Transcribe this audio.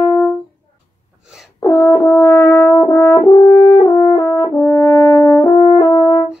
(no speech)